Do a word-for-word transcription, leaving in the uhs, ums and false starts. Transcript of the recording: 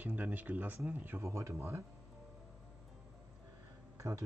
Kinder nicht gelassen. Ich hoffe heute mal. Kann natürlich